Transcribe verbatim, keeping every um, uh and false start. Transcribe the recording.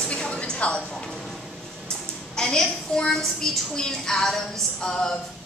We have a metallic bond, and it forms between atoms of